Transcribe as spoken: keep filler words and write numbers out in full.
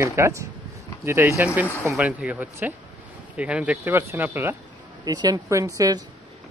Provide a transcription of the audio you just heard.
এর কাজ, যেটা Asian Paints company থেকে হচ্ছে। এখানে দেখতে পাচ্ছেন আপনারা এশিয়ান পেন্টসের।